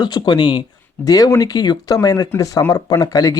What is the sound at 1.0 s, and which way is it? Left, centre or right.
A man's voice, left.